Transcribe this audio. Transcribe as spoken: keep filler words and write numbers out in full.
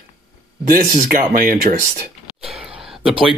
This has got my interest. The plate.